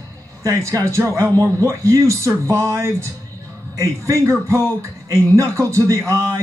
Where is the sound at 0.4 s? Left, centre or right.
Right.